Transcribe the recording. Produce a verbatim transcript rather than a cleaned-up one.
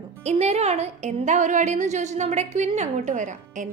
ഇന്നേരമാണ് എന്താ പരിപാടി എന്ന് ചോദിച്ച് നമ്മുടെ ക്വിൻ അങ്ങോട്ട് വരാം.